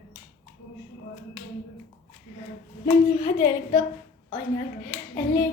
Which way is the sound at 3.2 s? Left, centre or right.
Left.